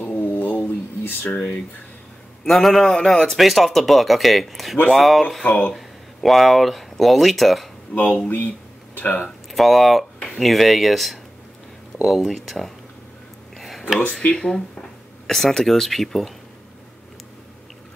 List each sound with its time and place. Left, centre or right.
0.0 s a sound: left
2.4 s a man's voice: centre
8.3 s speech: left
9.5 s a man's voice: centre
13.6 s a sound: centre
14.2 s a man's voice: centre